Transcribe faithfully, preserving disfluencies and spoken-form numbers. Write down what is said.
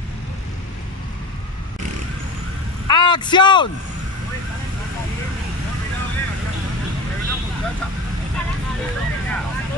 ¡Acción!